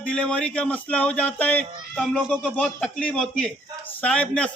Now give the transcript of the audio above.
Delivery का मसला हो जाता है तो हम लोगों को बहुत तकलीफ होती है। साहब ने।